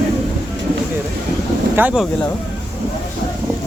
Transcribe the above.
काय भाव गेला हो?